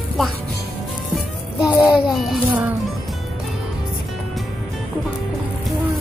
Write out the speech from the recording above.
Dah. Dah, dah, dah. Dah. Kurang, kurang, kurang.